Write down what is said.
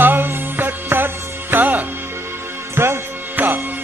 Ta ta ta.